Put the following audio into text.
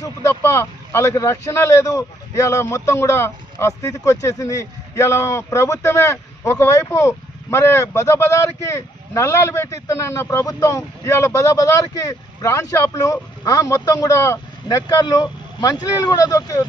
చూపు తప్ప వాళ్ళకి రక్షణ లేదు. ఇవాళ మొత్తం కూడా ఆ స్థితికి వచ్చేసింది. ఇలా ప్రభుత్వమే ఒకవైపు మరి బజారికి నల్లాలు పెట్టిస్తున్న ప్రభుత్వం ఇవాళ బజారికి బ్రాండ్ షాపులు, మొత్తం కూడా నెక్కర్లు, మంచినీళ్ళు కూడా.